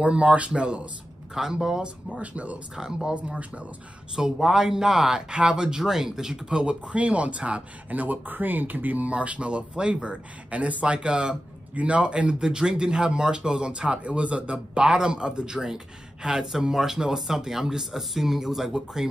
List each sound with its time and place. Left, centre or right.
0.0 s speech: right
1.3 s speech: centre
2.2 s speech: right
2.7 s speech: centre
3.3 s speech: right
4.1 s speech: centre